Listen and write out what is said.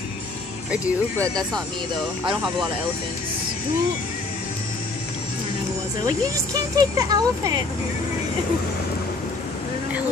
I do, but that's not me though. I don't have a lot of elephants. Who? I don't know who was it. Like, you just can't take the elephant. I don't know.